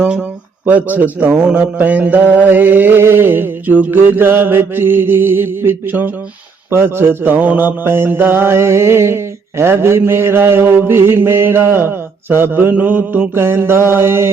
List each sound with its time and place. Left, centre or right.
0.0 s speech: centre
6.7 s mantra: right